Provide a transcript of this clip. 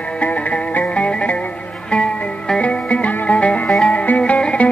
(no speech)